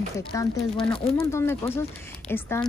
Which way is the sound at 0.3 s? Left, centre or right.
Centre.